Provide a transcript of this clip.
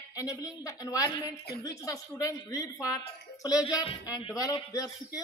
Enabling the environment in which the student read for pleasure and develop their skills.